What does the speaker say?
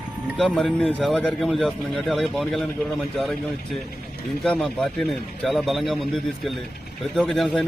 ఇంకా మరిన్ని సేవా కార్యక్రమాలు చేస్తున్నాం కాబట్టి అలాగే పవన్ కళ్యాణ్ కూడా మంచి ఆరోగ్యం ఇచ్చి ఇంకా మా పార్టీని చాలా బలంగా ముందుకు తీసుకెళ్లి ప్రతి ఒక్క జన సైనికుడు.